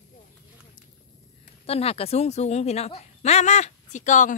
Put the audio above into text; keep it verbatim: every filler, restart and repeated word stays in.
ต้นหักก็สูงสูงพี่น้องมามาสิกอง